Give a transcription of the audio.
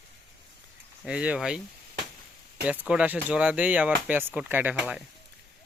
এই যে ভাই প্যাসকোট আসে জোড়া দেই, আবার প্যাসকোট কাটে ফেলায়।